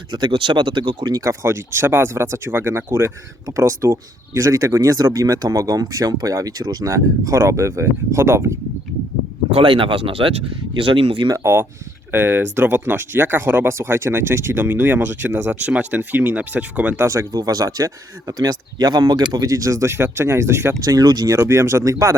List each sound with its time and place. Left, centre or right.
0.1 s speech: right
1.1 s speech: right
9.6 s speech: right
12.1 s speech: right
17.3 s speech: right
20.8 s speech: right
21.3 s speech: right